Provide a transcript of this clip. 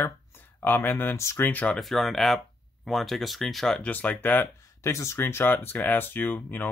And then screenshot. If you're on an app, you want to take a screenshot just like that. Takes a screenshot. It's going to ask you,